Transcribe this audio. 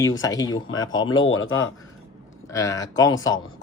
สาย heal มาพร้อมโล่แล้วก็ กล้องส่อง